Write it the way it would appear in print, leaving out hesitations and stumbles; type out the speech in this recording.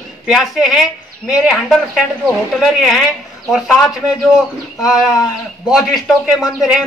प्यासे हैं। मेरे 100% जो होटलरी हैं और साथ में जो बौद्धिस्टों के मंदिर हैं,